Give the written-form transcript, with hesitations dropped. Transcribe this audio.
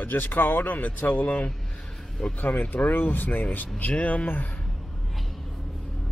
I just called him and told him we're coming through. His name is Jim.